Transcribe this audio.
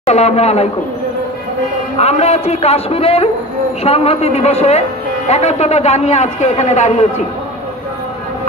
আসসালামু আলাইকুম। আমরা আছি কাশ্মীরের সংহতি দিবসে একাত্মতা জানিয়ে আজকে এখানে দাঁড়িয়েছি।